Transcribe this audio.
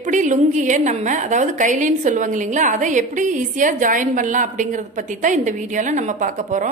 எப்படி லுங்கியை நம்ம, அதாவது கைலின்னு சொல்லுவாங்க இல்லைங்களா, அதை எப்படி ஈஸியாக ஜாயின் பண்ணலாம் அப்படிங்கிறத பற்றி தான் இந்த வீடியோவில் நம்ம பார்க்க போகிறோம்.